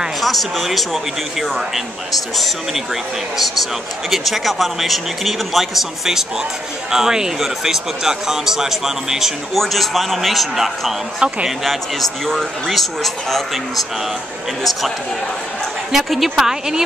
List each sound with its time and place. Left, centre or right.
0.2 s a man's voice: centre
11.1 s speech: centre
11.6 s a man's voice: centre
15.9 s a man's voice: centre